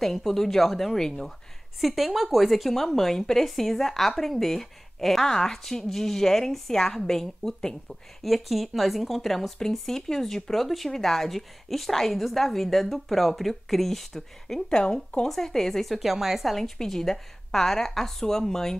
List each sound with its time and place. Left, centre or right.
0.0 s a woman's voice: centre
1.8 s a woman's voice: centre
8.2 s a woman's voice: centre
14.7 s a woman's voice: centre
15.2 s a woman's voice: centre
16.5 s a woman's voice: centre